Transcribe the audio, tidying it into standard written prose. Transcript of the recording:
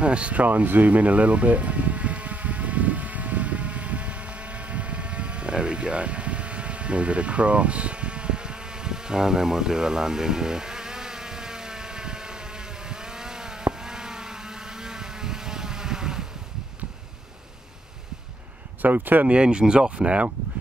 Let's try and zoom in a little bit. There we go. Move it across, and then we'll do a landing here. So we've turned the engines off now.